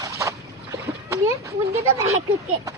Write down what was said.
ഞാൻ പുള്ളിയുടെ ബാക്കൊക്കെ.